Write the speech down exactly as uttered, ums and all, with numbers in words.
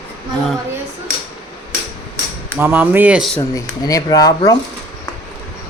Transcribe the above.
మా మమ్మీ చేస్తుంది. Any problem?